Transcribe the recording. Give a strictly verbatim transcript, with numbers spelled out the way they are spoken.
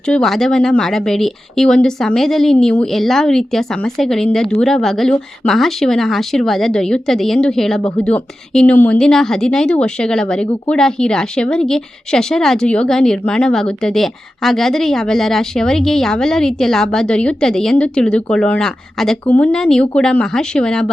ವಾದವನ್ನು ಮಾಡಬೇಡಿ. ಈ ಒಂದು ಸಮಯದಲ್ಲಿ ನೀವು ಎಲ್ಲ ರೀತಿಯ ಸಮಸ್ಯೆಗಳಿಂದ ದೂರವಾಗಲು ಮಹಾಶಿವನ ಆಶೀರ್ವಾದ ದೊರೆಯುತ್ತದೆ ಎಂದು ಹೇಳಬಹುದು. ಇನ್ನು ಮುಂದಿನ ಹದಿನೈದು ವರ್ಷಗಳವರೆಗೂ ಕೂಡ ಈ ರಾಶಿಯವರಿಗೆ ಶಶರಾಜಯೋಗ ನಿರ್ಮಾಣವಾಗುತ್ತದೆ. ಹಾಗಾದರೆ ಯಾವೆಲ್ಲ ರಾಶಿಯವರಿಗೆ ಯಾವೆಲ್ಲ ರೀತಿಯ ಲಾಭ ದೊರೆಯುತ್ತದೆ ಎಂದು ತಿಳಿದುಕೊಳ್ಳೋಣ. ಅದಕ್ಕೂ ಮುನ್ನ ನೀವು ಕೂಡ ಮಹಾಶಿವನ.